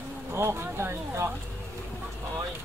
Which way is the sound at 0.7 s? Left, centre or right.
Right.